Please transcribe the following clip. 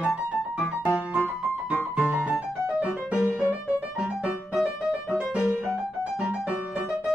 (no speech)